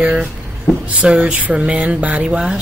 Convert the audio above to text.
Surge for Men body wash.